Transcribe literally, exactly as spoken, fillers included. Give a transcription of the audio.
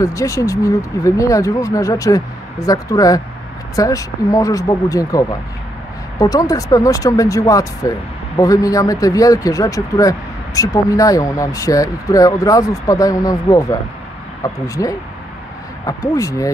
Dziesięć minut i wymieniać różne rzeczy, za które chcesz i możesz Bogu dziękować. Początek z pewnością będzie łatwy, bo wymieniamy te wielkie rzeczy, które przypominają nam się i które od razu wpadają nam w głowę. A później? A później